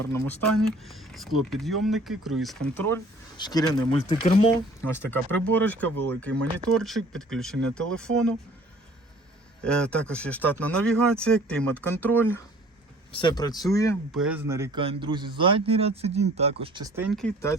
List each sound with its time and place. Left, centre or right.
0.0 s speech: centre
4.9 s speech: centre
9.6 s speech: centre
14.2 s speech: centre